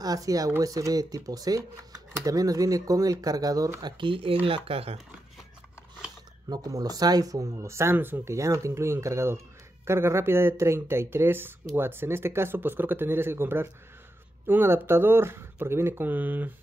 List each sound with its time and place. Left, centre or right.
0.0 s speech: right
6.5 s speech: right
8.3 s speech: right